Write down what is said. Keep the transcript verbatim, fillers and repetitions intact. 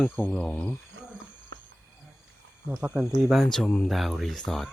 บึงโขงหลง มาพักกันที่บ้านชมดาวรีสอร์ท